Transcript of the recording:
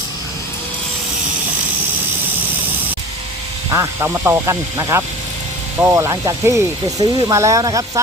อ่ะเรามาต่อกันนะครับ ก็หลังจากที่ไปซื้อมาแล้วนะครับ